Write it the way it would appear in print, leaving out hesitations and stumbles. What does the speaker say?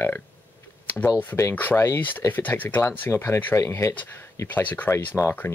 Roll for being crazed. If it takes a glancing or penetrating hit, you place a crazed marker on